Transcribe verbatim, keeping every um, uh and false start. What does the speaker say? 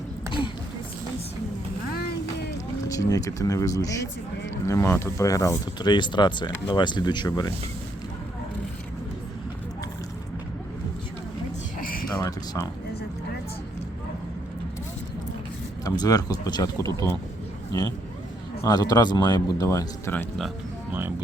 тридцять вісім немає. І Чи ніяке ти не везучий. тридцять дев'ять. Нема, тут проіграли, тут реєстрація. Давай слідучу бери. Що робити? Давай так само. Де затирати? Там зверху спочатку тут. О. Ні? А, тут разом має бути, давай, затирай, да, тут має бути.